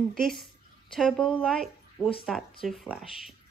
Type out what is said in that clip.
This turbo light will start to flash.